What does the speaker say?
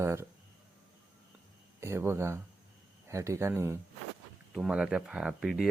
तर हे बघा, ह्या ठिकाणी तुम्हाला त्या PDF.